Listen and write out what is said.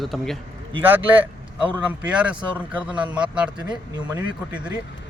ತಮಗೆ? ಈಗಾಗಲೇ ಅವರು ನಮ್ಮ PRS ಅವ್ರನ್ನ ಕರೆದು ನಾನು ಮಾತನಾಡ್ತೀನಿ. ನೀವು ಮನವಿ ಕೊಟ್ಟಿದ್ದೀರಿ.